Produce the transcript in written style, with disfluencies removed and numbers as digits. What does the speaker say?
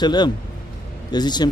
Înșelăm. Le zicem.